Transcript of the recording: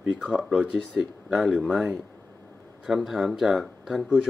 วิเคราะห์โลจิสติกได้หรือไม่ คำถามจากท่านผู้ช